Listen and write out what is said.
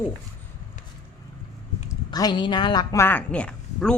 ไพ่นี้น่ารักมากเนี่ยรูป